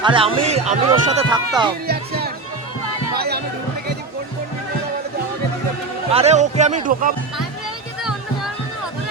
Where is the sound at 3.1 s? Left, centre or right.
Right.